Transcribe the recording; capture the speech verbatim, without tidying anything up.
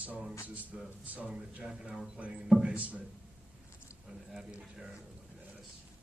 Songs is the song that Jack and I were playing in the basement when Abby and Taryn were looking at us.